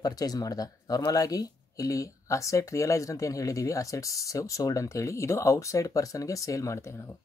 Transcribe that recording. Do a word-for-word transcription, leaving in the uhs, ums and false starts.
Purchase ಮಾಡ್ದ. ನಾರ್ಮಲಾಗಿ ಇಲ್ಲಿ ಅಸೆಟ್ ರಿಯಲೈಸ್ಡ್ ಅಂತ ಏನು ಹೇಳಿದ್ದೀವಿ, ಅಸೆಟ್ಸ್ ಸೋಲ್ಡ್ ಅಂತ ಹೇಳಿ, ಇದು ಔಟ್ಸೈಡ್ ಪರ್ಸನ್ಗೆ ಸೇಲ್ ಮಾಡ್ತೇವೆ ನಾವು.